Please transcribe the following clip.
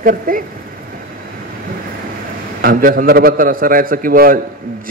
करते. आमच्या संदर्भात तर असं राहायचं की बा.